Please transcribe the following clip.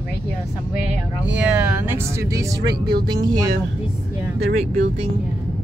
Right here, somewhere around here. Yeah, Next to this red building here. One of this, yeah. The red building. Yeah.